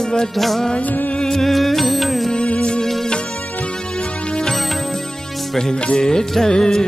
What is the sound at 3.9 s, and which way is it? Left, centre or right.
Music, left.